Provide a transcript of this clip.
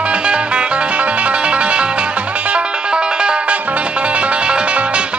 (no speech)